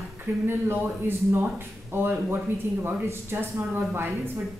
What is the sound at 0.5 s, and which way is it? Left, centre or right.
Speech, right.